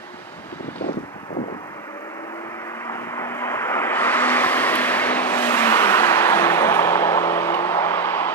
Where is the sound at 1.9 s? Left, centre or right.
Centre.